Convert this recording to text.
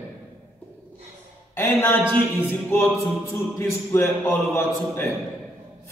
Energy is equal to 2p square all over 2m.